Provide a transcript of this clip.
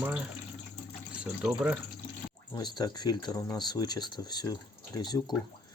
Все добре. Ось так фільтр у нас вичистив всю грязюку.